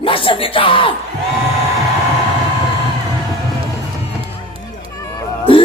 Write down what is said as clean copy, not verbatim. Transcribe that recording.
맞습니까?